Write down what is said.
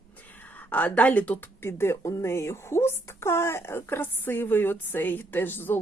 А далі тут піде у неї хустка красивий, оцей теж.